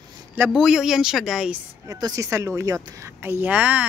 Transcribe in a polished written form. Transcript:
Labuyo yan siya guys. Ito si saluyot. Ayan.